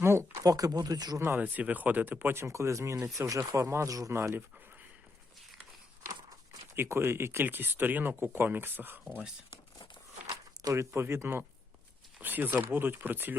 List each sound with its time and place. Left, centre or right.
0.0 s a sound: right
0.4 s speech: right
1.4 s speech: right
4.1 s speech: right
6.7 s speech: right
10.2 s a sound: right
10.8 s speech: right